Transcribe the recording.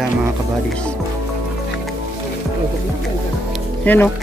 Mga kabadis. Yan o.